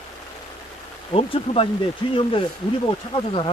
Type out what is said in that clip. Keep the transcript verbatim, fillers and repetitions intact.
엄청 큰 밭인데 주인이 없는데 우리 보고 차가 조사를.